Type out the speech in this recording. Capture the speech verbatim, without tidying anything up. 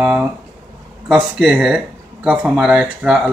कफ के है, कफ हमारा एक्स्ट्रा।